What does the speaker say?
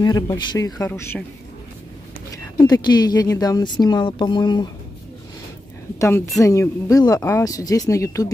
Размеры большие, хорошие. Вот такие я недавно снимала, по-моему. Там в Дзене было, а здесь на Ютубе.